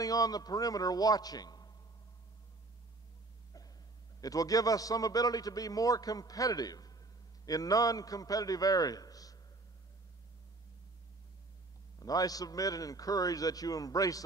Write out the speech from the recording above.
On the perimeter watching. It will give us some ability to be more competitive in non-competitive areas. And I submit and encourage that you embrace